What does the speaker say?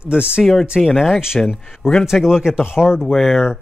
The CRT in action, we're going to take a look at the hardware.